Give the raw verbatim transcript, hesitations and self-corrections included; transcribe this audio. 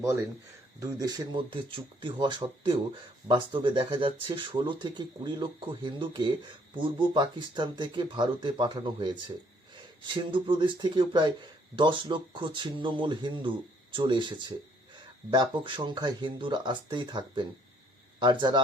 বলেন, দুই দেশের মধ্যে চুক্তি হওয়া সত্ত্বেও বাস্তবে দেখা যাচ্ছে ষোলো থেকে কুড়ি লক্ষ হিন্দুকে পূর্ব পাকিস্তান থেকে ভারতে পাঠানো হয়েছে। সিন্ধু প্রদেশ থেকেও প্রায় দশ লক্ষ ছিন্নমূল হিন্দু চলে এসেছে। ব্যাপক সংখ্যায় হিন্দুরা আসতেই থাকবেন। আর যারা